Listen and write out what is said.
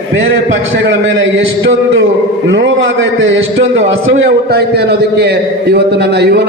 ಬೇರೆ ಪಕ್ಷಗಳ ಮೇಲೆ ಎಷ್ಟೊಂದು ನೋವಾಗೈತೆ, ಎಷ್ಟೊಂದು ಅಸೂಯೆ ಹುಟ್ಟೈತೆ ಅನ್ನೋದಕ್ಕೆ ಇವತ್ತು ನನ್ನ ಯುವ.